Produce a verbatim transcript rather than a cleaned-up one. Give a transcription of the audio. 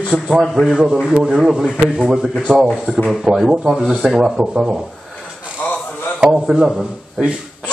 Some time for your other, your, your lovely people with the guitars to come and play. What time does this thing wrap up? Hang on. Half eleven. Half eleven. Are you